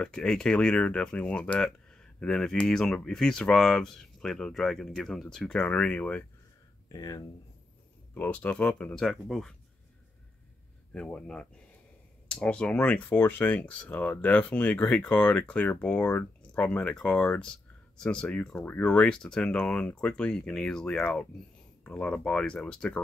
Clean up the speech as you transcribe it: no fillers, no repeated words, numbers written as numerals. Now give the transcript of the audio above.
8K leader, definitely want that. And then if he survives, play the dragon and give him the 2 counter anyway, and blow stuff up and attack with both and whatnot. Also, I'm running 4 Shanks. Definitely a great card to clear board, problematic cards. Since you can erase the Tendon quickly, you can easily out a lot of bodies that would stick around.